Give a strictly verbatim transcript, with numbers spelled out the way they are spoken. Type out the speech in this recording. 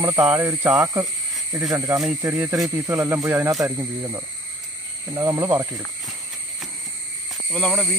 നമ്മൾ താഴെ ഒരു ചാക്ക് ഇട്ടിട്ടുണ്ട്, കാരണം ഈ ചെറിയ ചെറിയ പീസുകളെല്ലാം പോയി അതിനകത്തായിരിക്കും വീഴുന്നത്. പിന്നെ നമ്മൾ പറക്കിയെടുക്കും. അപ്പോൾ നമ്മുടെ.